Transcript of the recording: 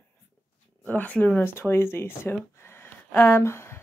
That's Luna's toys, these two.